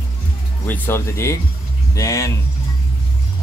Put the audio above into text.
With salted egg. Then,